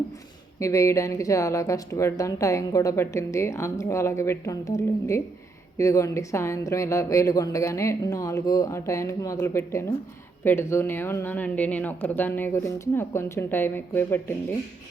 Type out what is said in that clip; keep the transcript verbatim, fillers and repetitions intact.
ఇవి వేయడానికి చాలా కష్టపడ్డాను, టైం కూడా పట్టింది. అందరూ అలాగే పెట్టి ఉంటారులేండి. ఇదిగోండి సాయంత్రం ఇలా వెలుగుండగానే నాలుగు ఆ టైంకి మొదలు పెట్టాను, పెడుతూనే ఉన్నానండి. నేను ఒక్కరిదాన్నే గురించి నాకు కొంచెం టైం ఎక్కువే పట్టింది.